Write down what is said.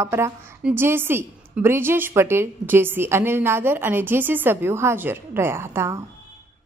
જેસી બ્રિજેશ પટેલ, જેસી Anil Nadir અને જેસી સભ્યો હાજર રહ્યા હતા.